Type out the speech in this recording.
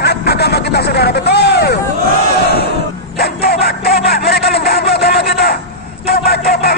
Agama kita, saudara, betul. Dan coba-coba mereka mengganggu agama kita. Coba-coba.